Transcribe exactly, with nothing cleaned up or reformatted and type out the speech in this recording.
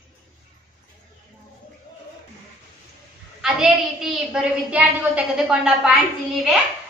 ಅದೇ ರೀತಿ ಇಬ್ಬರು ವಿದ್ಯಾರ್ಥಿಗಳು ತೆಗೆದುಕೊಂಡ ಪಾಯಿಂಟ್ಸ್ ಇಲ್ಲಿವೆ.